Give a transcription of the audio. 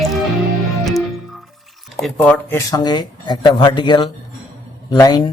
এরপর এর সঙ্গে একটা ভার্টিক্যাল লাইন।